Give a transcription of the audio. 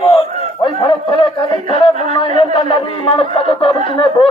ওই ঘরের ছেলে কাজের ছেলে উন্নয়নের কান্ডারি মানব কাজের।